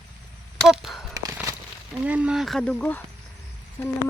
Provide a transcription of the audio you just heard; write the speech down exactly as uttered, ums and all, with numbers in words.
Op! Ayan mga kadugo. Saan naman?